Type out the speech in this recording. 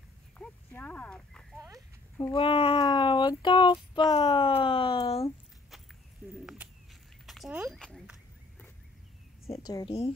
Good job. Wow, a golf ball. Is it dirty?